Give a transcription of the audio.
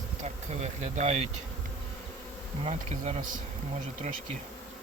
Так виглядають матки. Зараз може трошки.